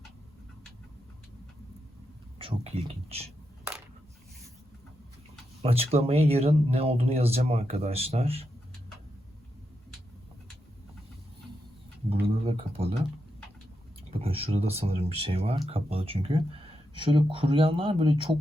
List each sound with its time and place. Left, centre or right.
2.4 s speech: centre
5.6 s speech: centre
12.2 s a sound: centre
14.1 s speech: centre